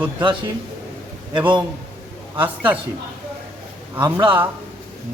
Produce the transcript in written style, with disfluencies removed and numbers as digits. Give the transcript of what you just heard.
শ্রদ্ধাশীল এবং আস্থাশীল। আমরা।